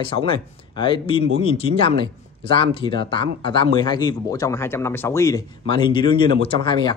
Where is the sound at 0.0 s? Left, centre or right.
Centre.